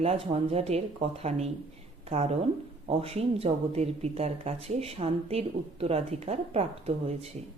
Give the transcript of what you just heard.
ঝঞ্ঝাটের কথা নেই, কারণ অসীম জগতের পিতার কাছে শান্তির উত্তরাধিকার প্রাপ্ত হয়েছে।